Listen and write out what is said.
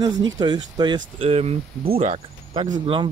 Z nich to jest burak. Tak wygląda.